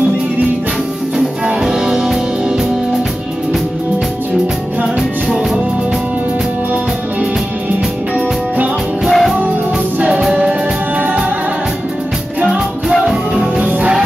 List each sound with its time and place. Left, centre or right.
1.6 s music: centre
9.0 s music: centre
9.9 s music: right
12.4 s music: centre
13.7 s music: right